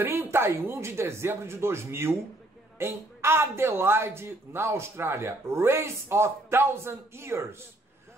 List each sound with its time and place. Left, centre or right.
0.0 s speech: right